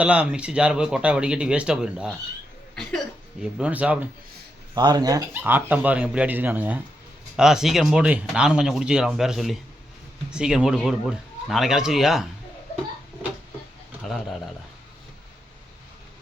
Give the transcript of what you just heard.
எல்லாம் mixie jar போய் கொட்டாய் வடிகட்டி வேஸ்ட்டாக போயிருண்டா. எப்படி வேணும் சாப்பிடு. பாருங்க ஆட்டம் பாருங்க எப்படி ஆடிட்டு இருக்கானுங்க. அதான் சீக்கிரம் போடு, நானும் கொஞ்சம் குடிச்சிக்கிறேன் அவன் பேரை சொல்லி. சீக்கிரம் போடு போடு போடு. நாளைக்கு அரைச்சிருவியா? அடா அடா அடா அடா.